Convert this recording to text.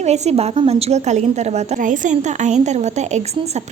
వేసి బాగా మంచిగా కలిగిన తర్వాత రైస్ ఎంత అయిన తర్వాత ఎగ్స్ని.